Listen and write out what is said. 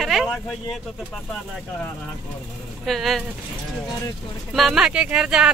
तो पता ना कहाँ रहा कौन। मामा के घर जा।